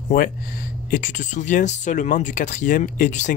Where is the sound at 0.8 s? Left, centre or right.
Left.